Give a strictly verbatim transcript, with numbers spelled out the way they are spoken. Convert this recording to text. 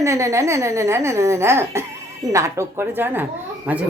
না না না না না না না না না না নাটক করে যায় না মাঝে।